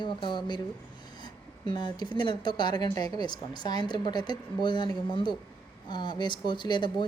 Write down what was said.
మీరు టిఫిన్ తిన్న తర్వాత ఒక అరగంట అయ్యాక వేసుకోండి. సాయంత్రం పూట అయితే భోజనానికి ముందు వేసుకోవచ్చు, లేదా భోజనం.